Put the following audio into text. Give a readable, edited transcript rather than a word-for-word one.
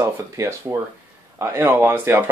For the PS4. In all honesty, I'll